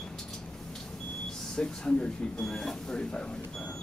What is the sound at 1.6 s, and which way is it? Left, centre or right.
Speech, centre.